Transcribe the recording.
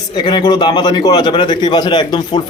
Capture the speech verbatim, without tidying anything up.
এখানে কোনো দামাদামি করা যাবে না, দেখতেই পাচ্ছেন একদম ফুল।